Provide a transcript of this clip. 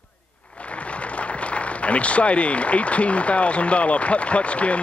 An exciting $18,000 putt-putt skin